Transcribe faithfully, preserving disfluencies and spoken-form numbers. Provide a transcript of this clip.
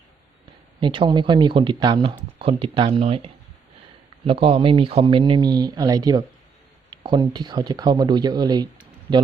ในช่องไม่ค่อยมีคนติดตามเนาะคนติดตามน้อย แล้วก็ไม่มีคอมเมนต์ไม่มีอะไรที่แบบ คนที่เขาจะเข้ามาดูเยอะเลย เดี๋ยว